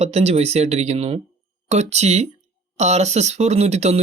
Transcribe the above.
35 പൈസയായിട്ടിരിക്കുന്നു. Kochi RSS 4 190.